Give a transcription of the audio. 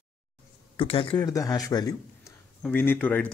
To calculate the hash value, we need to write